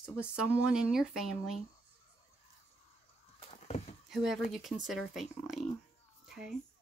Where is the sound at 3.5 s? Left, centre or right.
Left.